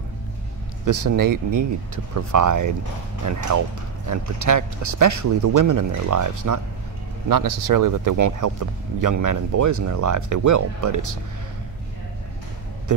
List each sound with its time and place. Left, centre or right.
0.8 s speech: right